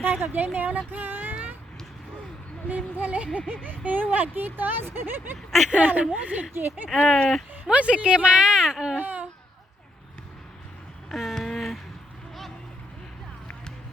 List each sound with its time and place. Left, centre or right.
0.0 s speech: right
2.6 s speech: right
5.5 s speech: centre
5.7 s speech: right
6.5 s speech: right
7.0 s speech: centre
7.5 s speech: right
9.0 s baby cry: right
11.1 s a sound: centre